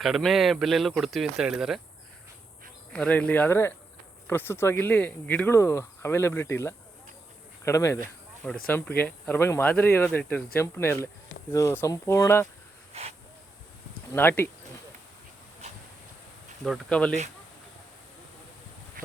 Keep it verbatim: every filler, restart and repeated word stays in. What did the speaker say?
ಕಡಿಮೆ ಬೆಲೆಯಲ್ಲೂ ಕೊಡ್ತೀವಿ ಅಂತ ಹೇಳಿದ್ದಾರೆ. ಆದರೆ ಇಲ್ಲಿ ಆದರೆ ಪ್ರಸ್ತುತವಾಗಿ ಇಲ್ಲಿ ಗಿಡಗಳು ಅವೈಲಬಿಲಿಟಿ ಇಲ್ಲ, ಕಡಿಮೆ ಇದೆ ನೋಡಿ. ಸಂಪಿಗೆ ಅದ್ರ ಬಗ್ಗೆ ಮಾದರಿ ಇರೋದು ಇಟ್ಟಿರೋ ಜಂಪ್ ನೇರಳೆ. ಇದು ಸಂಪೂರ್ಣ ನಾಟಿ ದೊಡ್ಡ ಕವಲಿ.